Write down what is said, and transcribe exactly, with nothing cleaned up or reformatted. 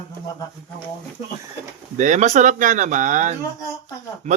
Hindi, masarap nga naman. Masarap talaga.